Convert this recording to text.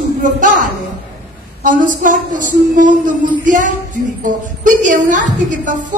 Globale, ha uno sguardo sul mondo multietnico, quindi è un'arte che va fuori.